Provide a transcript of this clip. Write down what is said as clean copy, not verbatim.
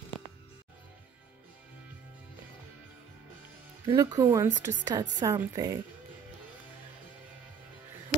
Look who wants to start something.